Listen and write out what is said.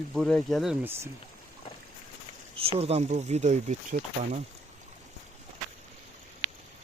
Buraya gelir misin? Şuradan bu videoyu bir tut bana.